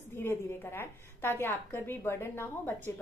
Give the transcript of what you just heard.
धीरे धीरे कराएं ताकि आपका भी बर्डन ना हो, बच्चे पर।